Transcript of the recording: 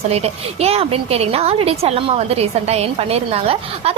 சொல்லிட்டு. ஏன் அப்படின்னு கேட்டிங்கன்னா, ஆல்ரெடி செல்லம்மா வந்து ரீசெண்டாக ஏன் பண்ணியிருந்தாங்க. அதை